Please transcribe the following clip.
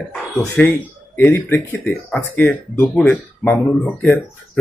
তো এরই প্রেক্ষিতে আজকে দুপুরে মামুনুল হকের